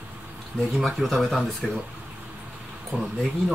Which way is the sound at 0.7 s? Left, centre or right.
Centre.